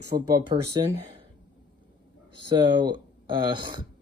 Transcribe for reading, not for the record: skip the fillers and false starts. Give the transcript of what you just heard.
Football person. So,